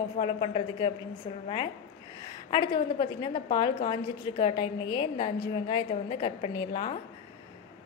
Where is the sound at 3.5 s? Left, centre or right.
Centre.